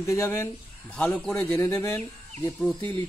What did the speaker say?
কিনতে যাবেন ভালো করে জেনে নেবেন যে প্রতি